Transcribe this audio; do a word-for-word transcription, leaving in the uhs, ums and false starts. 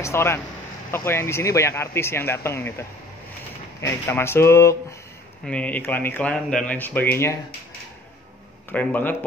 Restoran. Toko yang di sini banyak artis yang datang gitu. Ya, kita masuk. Ini iklan-iklan dan lain sebagainya. Keren banget.